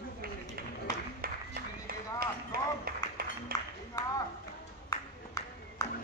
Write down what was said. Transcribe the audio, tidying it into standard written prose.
Geh nach, komm! Geh nach!